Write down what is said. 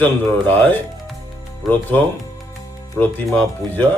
চন্দ্র রায় প্রথম প্রতিমা পূজা।